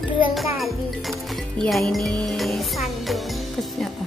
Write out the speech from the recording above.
Kali. Iya, ini Sandung.